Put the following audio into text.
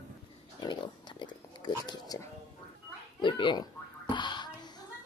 There we go. Time to go to the kitchen.